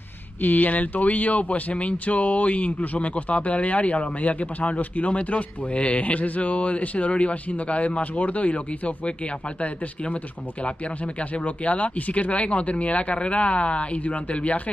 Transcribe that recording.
Y en el tobillo pues se me hinchó e incluso me costaba pedalear, y a la medida que pasaban los kilómetros pues eso, ese dolor iba siendo cada vez más gordo, y lo que hizo fue que a falta de 3 kilómetros como que la pierna se me quedase bloqueada. Y sí que es verdad que cuando terminé la carrera y durante el viaje